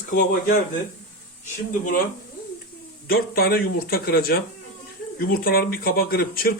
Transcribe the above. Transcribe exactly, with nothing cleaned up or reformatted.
Kıvama geldi. Şimdi buna dört tane yumurta kıracağım. Yumurtalarımı bir kaba kırıp çırp.